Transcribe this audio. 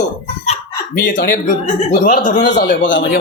मी येतो आणि बुधवार धरूनच आलोय बघा, म्हणजे.